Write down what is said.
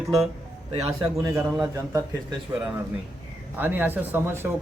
तर अशा गुन्हेगारांना जनता ठेचल्याशिवाय राहणार नाही आणि अशा समाजसेवक.